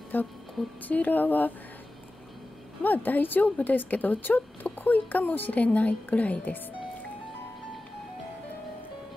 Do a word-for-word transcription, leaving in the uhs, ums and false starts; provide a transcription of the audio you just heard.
こちらはまあ大丈夫ですけど、ちょっと濃いかもしれないくらいです。